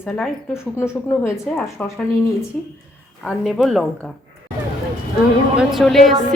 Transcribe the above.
একটু শুকনো শুকনো হয়েছে। আর শশা নিয়ে নিয়েছি, আর নেব লঙ্কা। চলে এসেছি।